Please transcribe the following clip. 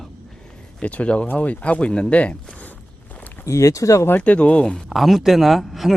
예초 작업을 하고 있는데, 이 예초 작업 할 때도 아무 때나 하는